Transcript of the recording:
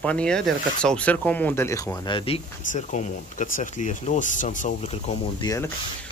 Panier هادي راه كتصاوب sur commande الاخوان، هادي sur commande، كتصيفط ليا فلوس تنصاوب لك ال commande ديالك.